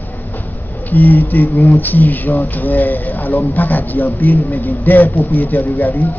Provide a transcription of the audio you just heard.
Ki te gen yon ti jan trè, alò m pa ka di anpil, men gen de pwopriyetè de galeri.